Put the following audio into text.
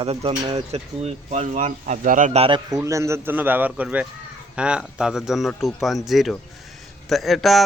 তাদের জন্য হচ্ছে 2.1, আর যারা ডাইরেক্ট ফুল রেঞ্জের জন্য ব্যবহার করবে, হ্যাঁ, তাদের জন্য 2.0। তো এটা।